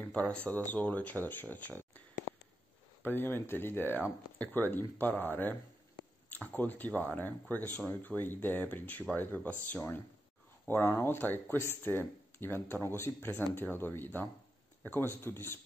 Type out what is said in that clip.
Imparare a stare da solo, eccetera, eccetera, eccetera. Praticamente l'idea è quella di imparare a coltivare quelle che sono le tue idee principali, le tue passioni. Ora, una volta che queste diventano così presenti nella tua vita, è come se tu ti